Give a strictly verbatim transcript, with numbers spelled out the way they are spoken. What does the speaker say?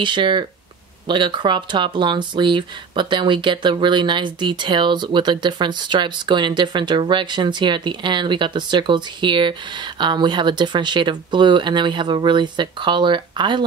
T-shirt, like a crop top long sleeve, but then we get the really nice details with the different stripes going in different directions here at the end. We got the circles here. Um, we have a different shade of blue, and then we have a really thick collar. I